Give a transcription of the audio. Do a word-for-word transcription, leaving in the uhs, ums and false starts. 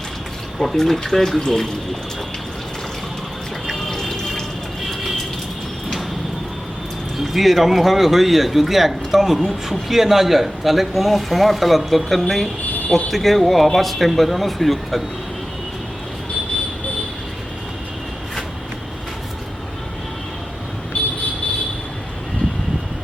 Potting মিক্সটা একটু জল দিয়ে দিলাম। যদি এরমভাবে হয়ে যায়, যদি একদম রুট শুকিয়ে না যায়, তাহলে কোনো সময় ফেলার দরকার নেই, ওর থেকে ও আবার স্টেম বেরোনোর সুযোগ থাকবে।